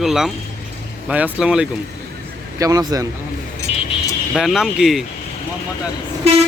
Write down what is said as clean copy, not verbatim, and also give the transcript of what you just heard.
করলাম। ভাই আসসালামু আলাইকুম, কেমন আছেন? ভাইয়ের নাম কি? মোহাম্মদ আরিস।